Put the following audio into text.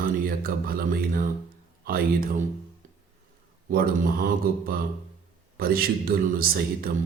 యొక్క బలమైన ఆయుధం. వాడు మహా గొప్ప పరిశుద్ధులను సహితం.